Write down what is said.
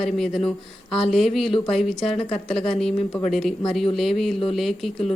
మీదను ఆ లేవీయులు పై విచారణకర్తలుగా నియమింపబడిరి. మరియు లేవీయుల్లో లేఖికులు.